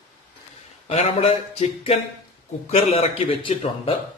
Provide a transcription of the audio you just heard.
അങ്ങനെ നമ്മുടെ ചിക്കൻ കുക്കറിൽ ഇറക്കി വെച്ചിട്ടുണ്ട്.